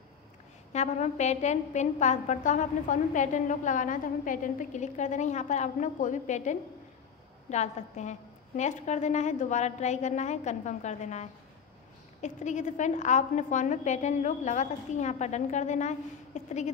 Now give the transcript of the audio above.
यहाँ पर हम pattern, pin, password, तो हमें अपने फ़ोन में पैटर्न लॉक लगाना है तो हमें पैटर्न पे क्लिक कर देना है। यहाँ पर आप अपना कोई भी पैटर्न डाल सकते हैं। नेक्स्ट कर देना है, दोबारा ट्राई करना है, कंफर्म कर देना है। इस तरीके से फ्रेंड आप अपने फ़ोन में पैटर्न लॉक लगा सकती हैं। यहाँ पर डन कर देना है। इस तरीके।